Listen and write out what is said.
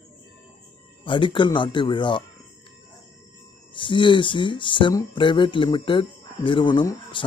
அடிக்கல் நாட்டு விழா. சிஐசி செம் பிரைவேட் லிமிடெட் நிறுவனம்.